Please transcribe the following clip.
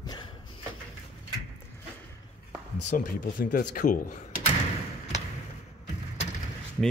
And some people think that's cool. Me,